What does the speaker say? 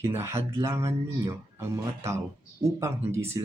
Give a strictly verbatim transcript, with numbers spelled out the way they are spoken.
Hinahadlangan ninyo ang mga tao upang hindi sila.